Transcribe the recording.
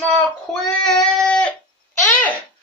Marquis.